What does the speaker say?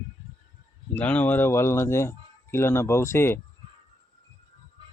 દાણાવાળા વાલના જે કિલ્લાના ભાવ છે.